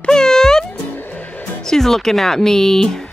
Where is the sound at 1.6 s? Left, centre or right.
Centre.